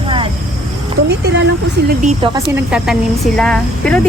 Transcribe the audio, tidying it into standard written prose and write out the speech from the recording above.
Tumitira lang po sila dito kasi nagtatanim sila. Pero